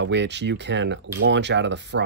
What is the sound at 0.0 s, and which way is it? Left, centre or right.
Speech, right.